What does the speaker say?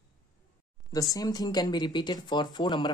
The same thing can be repeated for 4 number.